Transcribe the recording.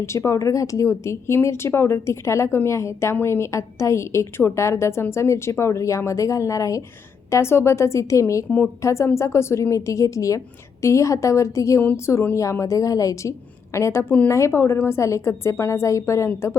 मिरची पावडर घातली होती. ही मिरची पावडर तिखटाला कमी आहे, त्यामुळे मी आत्ताही एक छोटा अर्धा चमचा मिरची पावडर यामध्ये घालणार आहे. त्यासोबतच इथे मी एक मोठा चमचा कसुरी मेथी घेतली आहे, तीही हातावरती घेऊन चुरून यामध्ये घालायची. आणि आता पुन्हा हे पावडर मसाले कच्चेपणा जाईपर्यंत.